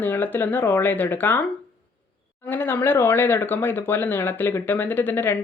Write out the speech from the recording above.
നീളത്തിലൊന്ന് role ചെയ്തെടുക്കാം. അങ്ങനെ നമ്മൾ റോൾ ചെയ്തെടുക്കുമ്പോൾ ഇതുപോലെ നീളത്തിൽ കിട്ടും. എന്നിട്ട് ഇതിന്റെ രണ്ട്